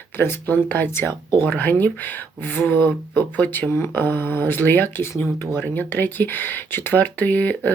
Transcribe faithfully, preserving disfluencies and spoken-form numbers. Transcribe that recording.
Трансплантація органів, в, потім е, злоякісні утворення третьої, четвертої.